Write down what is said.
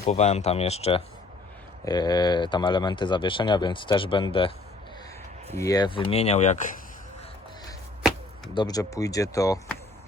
Kupowałem tam jeszcze tam elementy zawieszenia, więc też będę je wymieniał. Jak dobrze pójdzie, to.